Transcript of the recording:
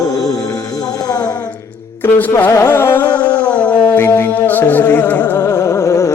കൃഷ്ണ നിൻ ചരിത.